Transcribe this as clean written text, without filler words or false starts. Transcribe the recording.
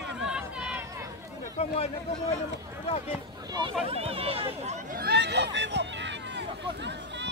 Come on, come on, come on.